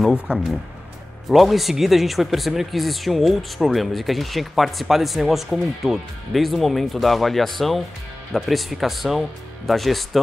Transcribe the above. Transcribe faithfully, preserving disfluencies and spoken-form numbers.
Novo caminho. Logo em seguida, a gente foi percebendo que existiam outros problemas e que a gente tinha que participar desse negócio como um todo, desde o momento da avaliação, da precificação, da gestão.